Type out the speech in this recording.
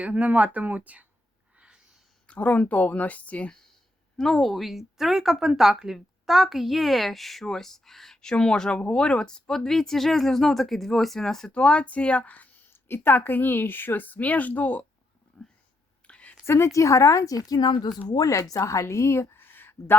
Не матимуть ґрунтовності. Ну, і тройка пентаклів. Так, є щось, що може обговорюватись. По двійці жезлів знов таки двойственна ситуація. І так, і ні, і щось між. Це не ті гарантії, які нам дозволять взагалі.